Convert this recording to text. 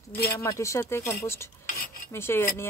দিয়া মাটির সাথে কম্পোস্ট মিশাইয়া নিয়ে।